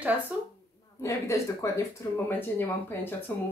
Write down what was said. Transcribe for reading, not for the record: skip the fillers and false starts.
Czasu? Nie widać dokładnie, w którym momencie nie mam pojęcia, co mówię.